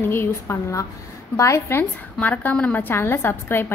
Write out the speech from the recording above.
நீங்கள் யூஸ் பண்ணலாம். Bye friends, மறக்காமல் நம்ம சேனலை சப்ஸ்கிரைப்.